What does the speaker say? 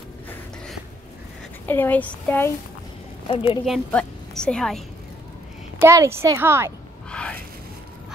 Anyways, Daddy, don't do it again, but say hi. Daddy, say hi. Hi.